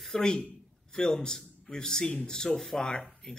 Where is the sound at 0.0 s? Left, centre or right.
Centre.